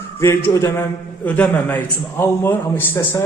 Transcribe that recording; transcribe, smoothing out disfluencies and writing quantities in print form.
Vergi ödəməmək üçün almır, amma istəsə.